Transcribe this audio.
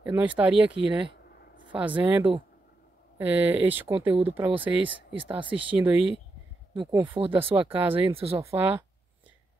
Eu não estaria aqui, né? Fazendo este conteúdo para vocês estar assistindo aí no conforto da sua casa aí, no seu sofá.